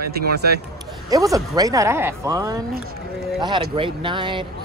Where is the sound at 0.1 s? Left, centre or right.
Right.